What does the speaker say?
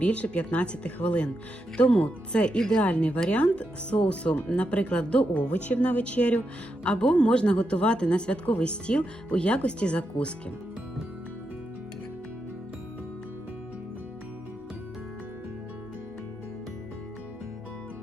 Більше 15 хвилин. Тому це ідеальний варіант соусу, наприклад, до овочів на вечерю, або можна готувати на святковий стіл у якості закуски.